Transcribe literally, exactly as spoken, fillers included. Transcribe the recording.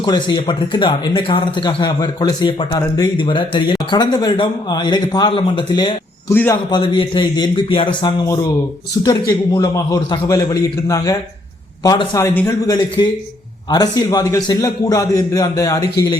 கொலை செய்யப்பட்டிருக்கிறார். என்ன காரணத்துக்காக அவர் கொலை செய்யப்பட்டார் என்று இதுவரை தெரியல. கடந்த வருடம் இலங்கை பாராளுமன்றத்திலே புதிதாக பதவியேற்ற இந்த என்பிபி அரசாங்கம் ஒரு சுற்றறிக்கை மூலமாக ஒரு தகவலை வெளியிட்டிருந்தாங்க. பாடசாலை நிகழ்வுகளுக்கு அரசியல்வாதிகள் செல்லக்கூடாது என்று அந்த அறிக்கையில்.